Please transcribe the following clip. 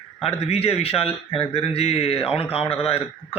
அடுத்து விஜே விஷால், எனக்கு தெரிஞ்சு அவனும் காமனராக தான்.